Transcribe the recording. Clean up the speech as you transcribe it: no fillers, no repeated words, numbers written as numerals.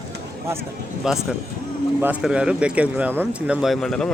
భాస్కర్. భాస్కర్ గారు, బెక్కెం గ్రామం, చిన్నంబావి మండలం.